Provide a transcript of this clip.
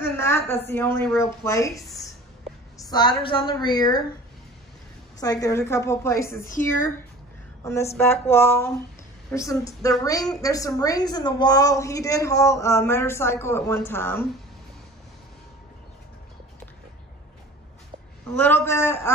Other than that, that's the only real place. Sliders on the rear. Looks like there's a couple of places here on this back wall. There's some rings in the wall. He did haul a motorcycle at one time. A little bit